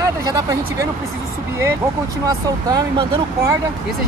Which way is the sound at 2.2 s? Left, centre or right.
Centre.